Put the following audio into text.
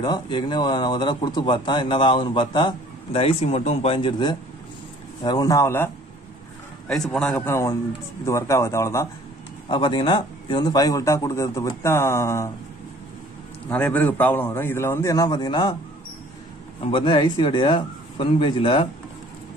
ஏற்கனவே நான் ஒரு தடவை கொடுத்து பார்த்தா என்னதான் ஆகுதுன்னு பார்த்தா இந்த ஐசி மட்டும் பயஞ்சிடுது, வேறு ஒன்றும் ஆகலை. ஐசி போனதுக்கப்புறம் இது ஒர்க் ஆகாது, அவ்வளோதான். அது பார்த்தீங்கன்னா இது வந்து 5 வோல்ட்டாக கொடுக்கறத பற்றி தான் நிறைய பேருக்கு ப்ராப்ளம் வரும். இதில் வந்து என்ன பார்த்தீங்கன்னா நம்ம வந்து ஐசியோடைய ஃப்ரண்ட் பேஜில்